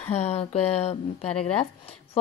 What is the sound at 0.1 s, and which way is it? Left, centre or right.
A woman's voice, left.